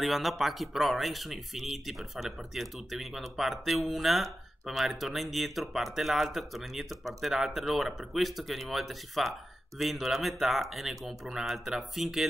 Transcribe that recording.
Arrivando a pacchi, però non è che sono infiniti per farle partire tutte, quindi quando parte una, poi magari torna indietro, parte l'altra, torna indietro, parte l'altra. Allora per questo che ogni volta si fa vendo la metà e ne compro un'altra, finché